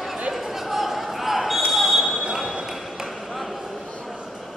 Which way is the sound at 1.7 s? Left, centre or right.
Centre.